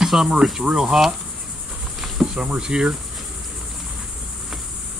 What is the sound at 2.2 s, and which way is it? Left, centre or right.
Cricket, right.